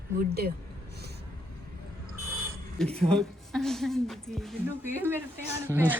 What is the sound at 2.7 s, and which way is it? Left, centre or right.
Speech, centre.